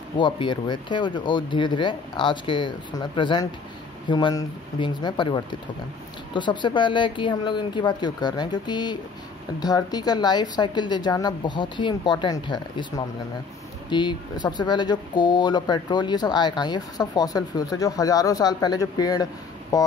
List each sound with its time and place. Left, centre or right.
0.2 s speech: left